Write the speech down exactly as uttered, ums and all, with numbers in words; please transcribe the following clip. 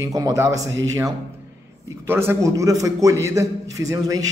Incomodava essa região. E toda essa gordura foi colhida e fizemos uma